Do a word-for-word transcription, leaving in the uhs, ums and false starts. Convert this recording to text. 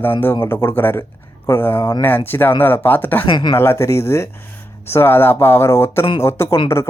அதை வந்து உங்கள்கிட்ட கொடுக்குறாரு. உடனே அன்சிதா வந்து அதை பார்த்துட்டாங்கன்னு நல்லா தெரியுது. ஸோ அதை அப்போ அவர் ஒத்து ஒத்துக்கொண்டிருக்க.